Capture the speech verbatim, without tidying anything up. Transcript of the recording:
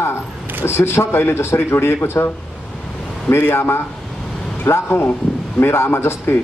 शीर्षक अहिले जसरी जोडिएको छ, मेरी आमा, लाखौँ मेरा आमा जस्तै।